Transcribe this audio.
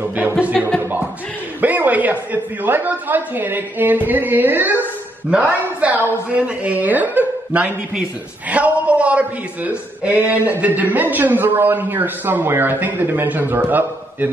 You'll be able to see over the box. But anyway, yes, it's the Lego Titanic, and it is 9,090 pieces. Hell of a lot of pieces. And the dimensions are on here somewhere. I think the dimensions are up in